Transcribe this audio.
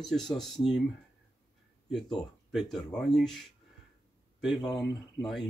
Sa s ním, je to Peter Vaniš, Pevan na.